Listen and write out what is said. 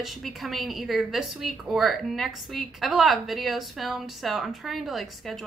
It should be coming either this week or next week. I have a lot of videos filmed, so I'm trying to like schedule